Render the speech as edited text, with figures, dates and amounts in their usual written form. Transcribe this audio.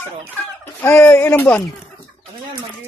Eh, ilang buwan? Ano yan?